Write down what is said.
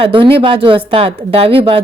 दोन्ही बाजू असतात. डावी बाजू.